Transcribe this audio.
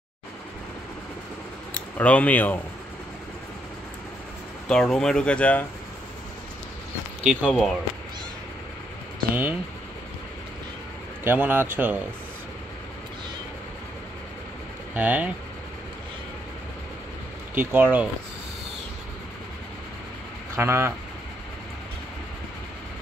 Romeo, তোর রুমে ঢুকে যা। কি খবর? কেমন আছো? হ্যাঁ, কি করো? খানা?